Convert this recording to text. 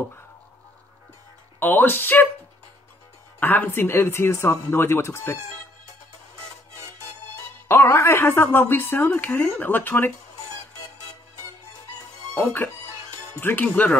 Oh shit! I haven't seen any of the teasers, so I have no idea what to expect. Alright, it has that lovely sound, okay. Electronic. Okay. Drinking glitter.